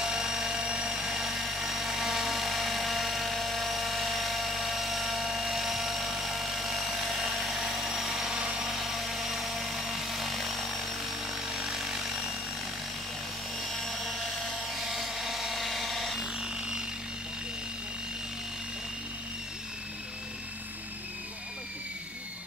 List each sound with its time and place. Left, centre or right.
0.0 s helicopter: centre
8.4 s a sound: right
8.6 s helicopter: centre
11.4 s sawing: centre
13.6 s helicopter: centre
16.2 s a sound: centre